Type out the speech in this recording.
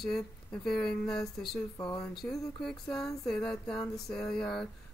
Ship, and fearing lest they should fall into the quicksands, they let down the sailyard.